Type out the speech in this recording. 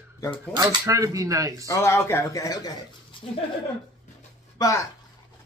Got a point. I was trying to be nice. Oh, okay. But.